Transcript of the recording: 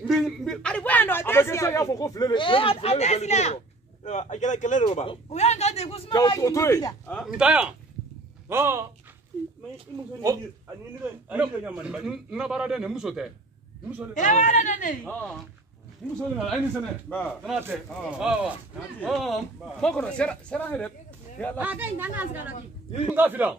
Ari bɔ yan nɔ, a tɛ si yan. A bɛ kɛ sisan y'a fɔ ko file de. A tɛ si la yan. A kɛra kɛlɛ de ba. U y'an ka ten ko suma b'a O to yen. N ta yan. Mais i muso ni a ni ne ɲa mani ba. N na baaraden de muso tɛ. Muso de. E baaraden de. Muso de nana a ye nin sɛnɛ. Ba. Kana tɛ. Awɔ. Ma kɔnɔ sera yɛrɛ. Yala. A ka ɲi, an k'an sigi a la bi. N ka fila.